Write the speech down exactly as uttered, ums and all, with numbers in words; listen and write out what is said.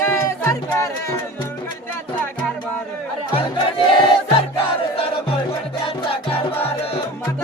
सरकार, हलकट्याचा कारभार. हलकटे सरकार, सारा बळकट्याचा कारभार.